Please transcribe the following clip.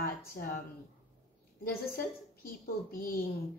That there's a sense of people being